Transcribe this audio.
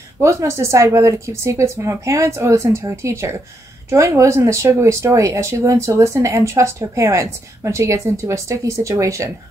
Rose must decide whether to keep secrets from her parents or listen to her teacher. Join Rose in the sugary story as she learns to listen and trust her parents when she gets into a sticky situation.